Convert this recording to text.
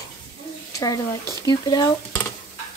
Try to like scoop it out.